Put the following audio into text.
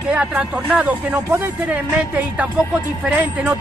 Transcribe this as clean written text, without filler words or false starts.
Queda trastornado, que no podés tener en mente y tampoco diferente. No.